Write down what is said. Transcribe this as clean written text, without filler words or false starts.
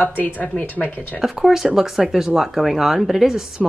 Updates I've made to my kitchen. Of course it looks like there's a lot going on, but it is a small